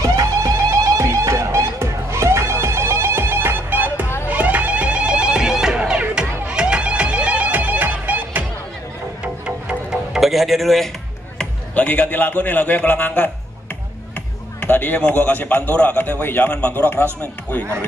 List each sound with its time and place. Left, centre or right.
0.0 s music: right
0.9 s music: right; by 9.9 s centre
10.1 s music: centre
11.7 s a man's voice: left
14.1 s music: left
15.1 s a man's voice: left